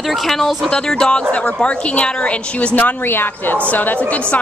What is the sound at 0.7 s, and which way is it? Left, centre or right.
Speech, centre.